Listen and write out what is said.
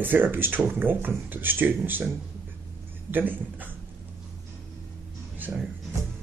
Therapy is taught in Auckland to the students than Dunedin. So.